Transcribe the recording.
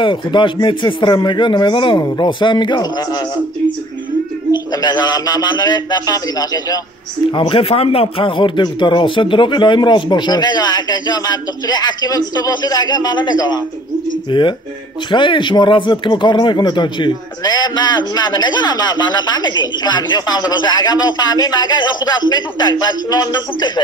Худаш медсестра мега, намедонам, рост мега. Намедонам, ман нафаҳмидим, акаҷон. Ҳам хел фаҳмидам, қанхӯрде гуфта, рост дурӯғ, илоҳим рост боша. Намедонам, акаҷон, ман духтури ҳакима гуфта бошед, агар ман намедонам. Е? Чӣ шумо разведка ба кор намекунед чӣ? Не, ман намедонам, ман нафаҳмидим. Шумо агар фаҳмида бошед, агар мо фаҳмем, агар худаш мегуфтак, баъд шумо нагуфтед.